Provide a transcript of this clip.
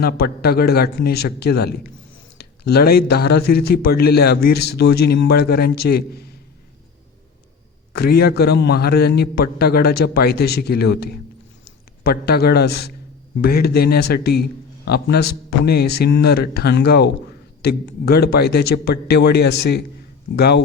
पट्टागड गाठणे शक्य झाले. लढाईत धारातीर्थी पडलेल्या वीर सिदोजी निंबाळकरांचे क्रियाकर्म महाराजांनी पट्टागडाच्या पायथ्याशी केले होते. पट्टागडास भेट देण्यासाठी आपणास पुणे, सिन्नर, ठाणगाव ते गड पायथ्याचे पट्टेवाडी असे गाव.